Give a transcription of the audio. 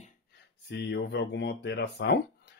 Se houve alguma alteração.